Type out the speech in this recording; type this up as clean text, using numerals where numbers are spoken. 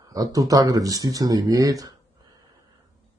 От Тутагро действительно имеет.